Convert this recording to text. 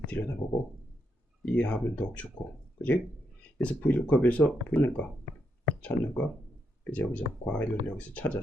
들여다보고 이해하면 더욱 좋고, 그지? 그래서 VLOOKUP에서 보이는 거 찾는 거, 그지? 여기서 과일을 여기서 찾아.